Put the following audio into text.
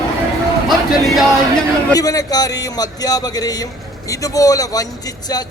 ജീവനക്കാരെയും അധ്യാപകരെയും ഇതുപോലെ വഞ്ചിച്ച.